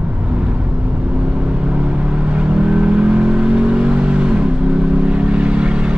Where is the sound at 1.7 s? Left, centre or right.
Right.